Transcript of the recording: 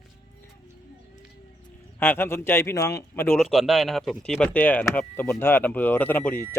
หากท่านสนใจพี่น้องมาดูรถก่อนได้นะครับ ผมที่บ้านแต้นะครับตำบลธาตุอำเภอรัตนบุรี